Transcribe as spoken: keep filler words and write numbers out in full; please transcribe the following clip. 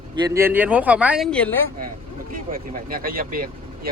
เย็นเย็นเย็นผมเข้ามายังเย็นเลย อ่าเมื่อกี้เปิดที่ไหนเนี่ยก็เหยียบเบรกเหยียบ